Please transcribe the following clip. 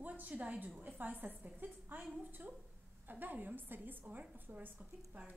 What should I do if I suspect it? I move to barium studies or a fluoroscopic barium.